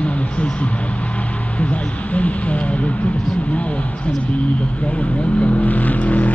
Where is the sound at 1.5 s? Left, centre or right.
Left.